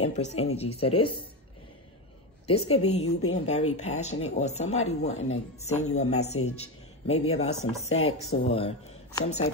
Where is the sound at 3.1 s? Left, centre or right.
Left.